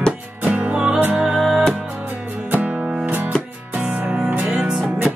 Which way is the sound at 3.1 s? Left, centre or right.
Right.